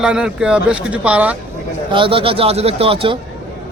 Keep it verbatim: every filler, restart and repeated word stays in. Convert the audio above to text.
লাইনের আহ, বেশ কিছু পাড়া রাজুদার কাছে আছে, দেখতে পাচ্ছ।